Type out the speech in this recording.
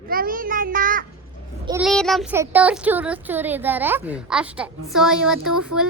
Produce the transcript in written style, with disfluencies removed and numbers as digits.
ಪ್ರವೀಣ್ ಅಣ್ಣ, ಇಲ್ಲಿ ನಮ್ಮ ಸೆಟ್ ಅವ್ರು ಚೂರು ಚೂರು ಇದ್ದಾರೆ ಅಷ್ಟೇ. ಸೊ ಇವತ್ತು ಫುಲ್.